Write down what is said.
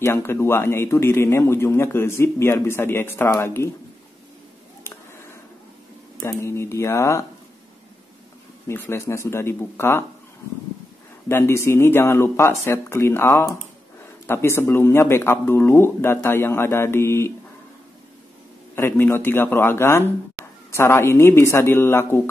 Yang keduanya itu di rename ujungnya ke zip biar bisa diekstra lagi. Dan ini dia, Mi Flash-nya sudah dibuka. Dan di sini jangan lupa set clean all. Tapi sebelumnya backup dulu data yang ada di Redmi Note 3 Pro Agan. Cara ini bisa dilakukan.